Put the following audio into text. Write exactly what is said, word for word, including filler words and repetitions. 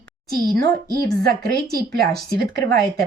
Постійно і в закритій пляшці. Відкриваєте.